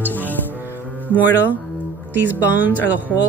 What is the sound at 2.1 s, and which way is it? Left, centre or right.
Speech, right.